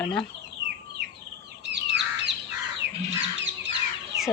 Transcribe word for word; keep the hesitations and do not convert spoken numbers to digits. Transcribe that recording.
So.